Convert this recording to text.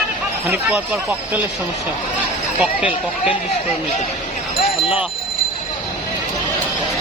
খানিক পর পর ককটেলের সমস্যা, ককটেল বিস্ফোরণ হয়েছে। আল্লাহ।